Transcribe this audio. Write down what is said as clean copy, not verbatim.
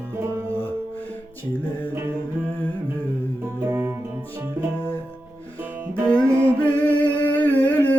Çile bülbülüm çile. Bülbül.